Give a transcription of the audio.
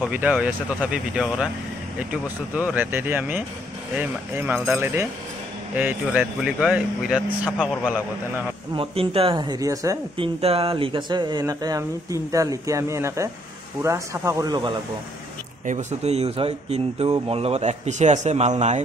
সুবিধা হৈ আছে তথাপি ভিডিঅ' কৰা। এইটো বস্তুটো ৰেটেদি আমি এই মালডালেদি, এইটো ৰেট বুলি কয়, বিৰাট চাফা কৰিব লাগিব। তেনেহ'লে তিনিটা হেৰি আছে, তিনিটা লিক আছে, এনেকৈ আমি তিনিটা লিকে আমি এনেকৈ পূৰা চাফা কৰি ল'ব লাগিব। এই বস্তুটো ইউজ হয়, কিন্তু মোৰ লগত এক পিচে আছে, মাল নাই।